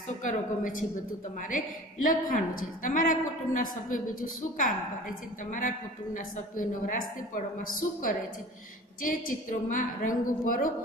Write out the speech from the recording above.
કરવો ગમે છે, બધું તમારે લખવાનું છે. તમારા કુટુંબના સભ્યો બીજું શું કામ કરે છે? તમારા કુટુંબના સભ્યો નવરાશની પળોમાં શું કરે છે? જે ચિત્રોમાં રંગ ભરો.